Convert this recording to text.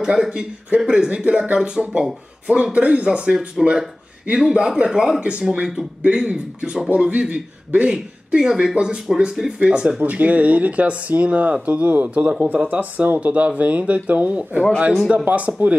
O cara que representa, ele é a cara do São Paulo. Foram 3 acertos do Leco. E não dá para, claro que esse momento bem que o São Paulo vive bem, tem a ver com as escolhas que ele fez. Até porque é ele que assina toda a contratação, toda a venda, então ainda assim, passa por ele.